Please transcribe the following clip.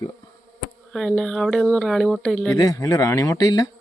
എന്നാ അവിടെ ഒന്നും റാണിമുട്ട ഇല്ല. ഇത് അതിൽ റാണിമുട്ടയില്ല.